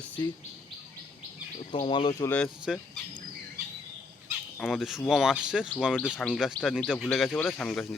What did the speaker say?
এসছি, তমালও চলে এসছে। আমাদের শুভম আসছে, শুভম একটু সানগ্লাসটা নিতে ভুলে গেছে বলে সানগ্লাস।